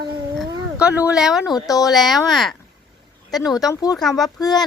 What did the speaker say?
ก็รู้แล้วว่าหนูโตแล้วอ่ะ แต่หนูต้องพูดคำว่าเพื่อน